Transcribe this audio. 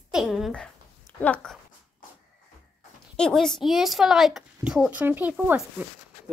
Thing. Look. It was used for, like, torturing people, wasn't it?